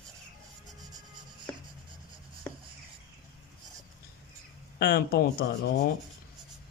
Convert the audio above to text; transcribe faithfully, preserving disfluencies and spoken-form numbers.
Un pantalon.